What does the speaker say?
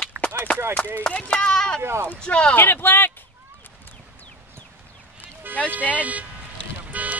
Nice try, Kate. Good job. Good job. Get it, Black. Go, Sid.